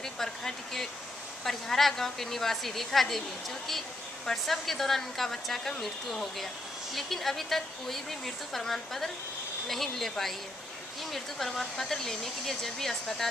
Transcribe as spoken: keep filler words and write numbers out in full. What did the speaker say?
प्रखंड के परिहारा गांव के निवासी रेखा देवी, जो कि प्रसव के दौरान इनका बच्चा का मृत्यु हो गया, लेकिन अभी तक कोई भी मृत्यु प्रमाण पत्र नहीं ले पाई है। ये मृत्यु प्रमाण पत्र लेने के लिए जब भी अस्पताल।